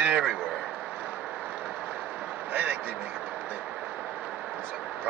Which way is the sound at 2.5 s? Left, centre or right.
Right.